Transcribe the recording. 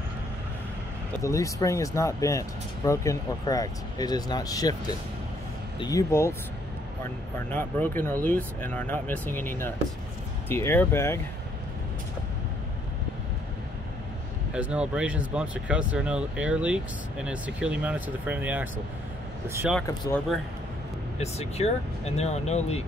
The leaf spring is not bent, broken, or cracked. It is not shifted. The U-bolts are not broken or loose and are not missing any nuts. The airbag has no abrasions, bumps, or cuts. There are no air leaks and is securely mounted to the frame of the axle. The shock absorber is secure and there are no leaks.